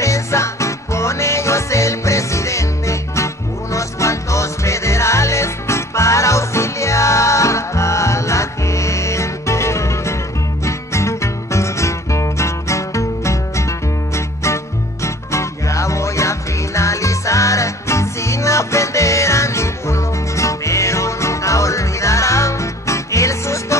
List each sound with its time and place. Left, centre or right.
0.0 s music: left